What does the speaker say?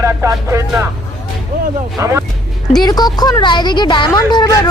চাচ্ছেন না। দীর্ঘক্ষণ রায়দিঘি ডায়মন্ড হারবার।